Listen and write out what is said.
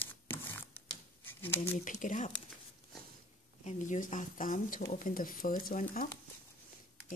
And then we pick it up. And we use our thumb to open the first one up.